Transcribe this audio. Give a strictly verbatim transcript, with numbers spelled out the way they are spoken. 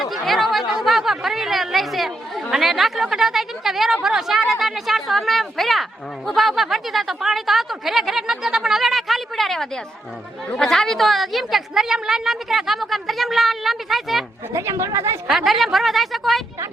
વેરો હોય તો ઊભા ઊભા ભરવી લે- લે છે અને દાખલો કઢાવતા એમ કે વેરો ભરો ચાર હજાર ને ચારસો અમે એમ ભર્યા, ઊભા ઊભા ભરતી હતા તો પાણી તો આવતું, ઘરે ઘરે નથી દેતા, પણ હવેડા ખાલી પડ્યા રહેવા દે. જાવી તો એમ કે દરિયામાં લાઈન લાંબી કર્યા, ગામો ગામ દરિયામાં લાઈન લાંબી થાય છે. દરિયામાં ભરવા જાય છે. હા, દરિયામાં ભરવા જાય છે કોઈ.